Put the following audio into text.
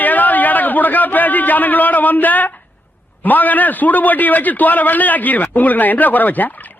ஏதாவது எடக்கு புடக்கா பேசி ஜனங்களோட வந்த மகனை சுடுபொட்டி வச்சு தோலை வெள்ளையாக்கிடுவேன். உங்களுக்கு நான் என்ன குறை வச்சேன்?